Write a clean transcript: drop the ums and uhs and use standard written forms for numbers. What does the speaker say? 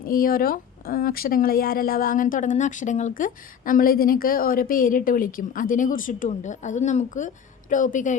ഈ ഓരോ അക്ഷരങ്ങൾ, യാരലവ അങ്ങനെ തുടങ്ങുന്ന അക്ഷരങ്ങൾക്ക് നമ്മൾ ഇതിനൊക്കെ ഓരോ പേരിട്ട് വിളിക്കും. അതിനെ കുറിച്ചിട്ടുമുണ്ട്. അതും നമുക്ക് ടോപ്പിക്കായിട്ട്.